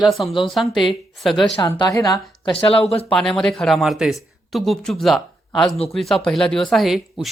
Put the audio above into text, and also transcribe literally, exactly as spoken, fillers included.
समजावून सांगते, सगळं शांत आहे ना, कशाला उगाच पाण्यामध्ये खडा मारतेस, तू गुपचूप जा, आज नोकरीचा पहिला दिवस आहे.